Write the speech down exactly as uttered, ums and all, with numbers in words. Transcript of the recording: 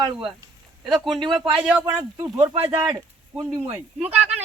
વાળું હે. એ તો કુંડીમાં પાઈ દેવા, પણ તું ઢોર પાય ઝાડ કુંડીમાં. હું કાકા.